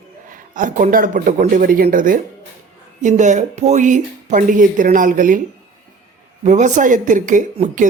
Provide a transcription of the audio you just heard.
கொண்டாடப்பட்டு கொண்டு வருகின்றது. இந்த போகி பண்டிகை திருநாள்களில் விவசாயத்திற்கு முக்கிய.